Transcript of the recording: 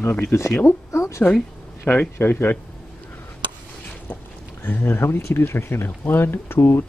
Know if you could see. Oh, I'm sorry. Sorry, sorry, sorry. And how many kitties are here now? 1, 2,